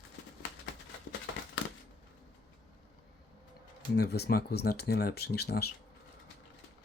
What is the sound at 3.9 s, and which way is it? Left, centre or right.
Speech, left.